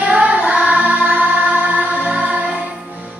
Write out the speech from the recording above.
Your life.